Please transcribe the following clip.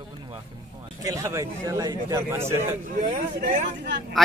नुवाखैमोन खोमा। खेला बायदि जालायो दाबासो।